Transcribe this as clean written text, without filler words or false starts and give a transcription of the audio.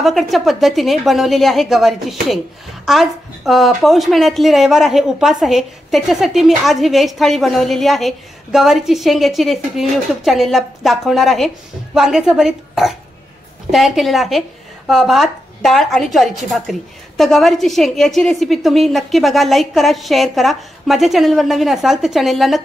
गावाकडच्या पद्धतीने बनवलेली आहे गवारीची शेंग. आज पौष महिन्यातली रविवार आहे, उपास आहे, त्याच्यासाठी मी आज ही व्हेज थाळी बनवलेली आहे. गवारीची शेंग याची रेसिपी मी यूट्यूब चॅनेलला दाखवणार आहे. वांग्याचं भरीत तयार केलेलं आहे, भात, डाळ आणि ज्वारीची भाकरी. तर गवारीची शेंग याची रेसिपी तुम्ही नक्की बघा, लाईक करा, शेअर करा. माझ्या चॅनलवर नवीन असाल तर चॅनलला नक्की.